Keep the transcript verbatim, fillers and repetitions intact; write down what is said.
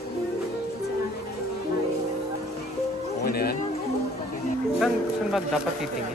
Okay na yan? Saan, saan ba dapat titingin?